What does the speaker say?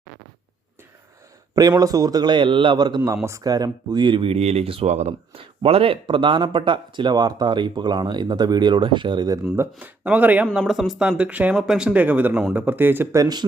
പ്രിയമുള്ള സുഹൃത്തുക്കളെ, എല്ലാവർക്കും നമസ്കാരം. പുതിയൊരു വീഡിയോയിലേക്ക് സ്വാഗതം. വളരെ പ്രധാനപ്പെട്ട ചില വാർത്താ അറിയിപ്പുകളാണ് ഇന്നത്തെ വീഡിയോയിലൂടെ ഷെയർ ചെയ്ത് തരുന്നത്. നമുക്കറിയാം, നമ്മുടെ സംസ്ഥാനത്ത് ക്ഷേമ പെൻഷന്റെയൊക്കെ വിതരണമുണ്ട്. പ്രത്യേകിച്ച് പെൻഷൻ.